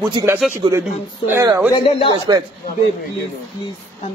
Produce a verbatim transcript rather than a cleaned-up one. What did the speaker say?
Boutique, na so she go dey do. I'm sorry. Eh, na wetin you Then- then that- expect? Babe, please, please. I'm